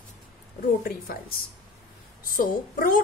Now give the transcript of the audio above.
Rotary files. So,